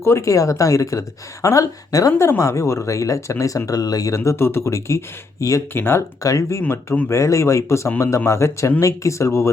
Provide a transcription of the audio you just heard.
கோரிக்கையாகத்தான் இருக்கிறது. ஆனால் நிரந்தரமாகவே ஒரு ரயிலை சென்னை சென்ட்ரலில் இருந்து தூத்துக்குடிக்கு இயக்கினால் கல்வி மற்றும் வேலைவாய்ப்பு சம்பந்தமாக சென்னைக்கு செல்பவர்.